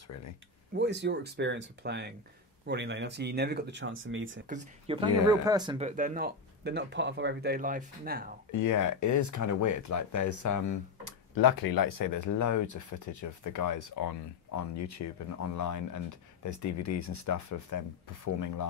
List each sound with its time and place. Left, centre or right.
0.7 s speech: right
8.5 s speech: left
11.1 s speech: left